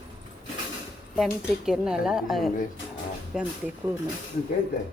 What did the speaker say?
50 kena la, 50 kroner.